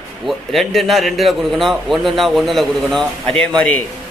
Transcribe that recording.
2ன்னா 2ல் கொடுக்கணும், 1ன்னா 1ல் கொடுக்கணும். அதே மாதிரி.